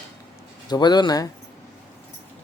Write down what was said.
झोपायचं पण नाही.